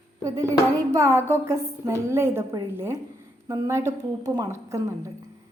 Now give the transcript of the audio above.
അപ്പോൾ ഇതിൽ ഞാൻ ഈ ഭാഗമൊക്കെ സ്മെല്ല് ചെയ്തപ്പോഴില്ലേ നന്നായിട്ട് പൂപ്പ് മണക്കുന്നുണ്ട്.